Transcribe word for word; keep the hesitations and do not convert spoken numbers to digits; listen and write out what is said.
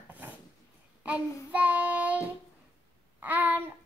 And they and.